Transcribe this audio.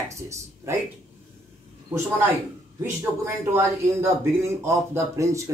Taxes, right? Question number 9. Which document was in the beginning of the French